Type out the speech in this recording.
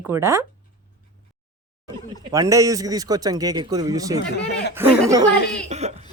కూడా. One day యూస్కి తీసుకొచ్చాం cake, ఎక్కువ యూస్ చేయకు.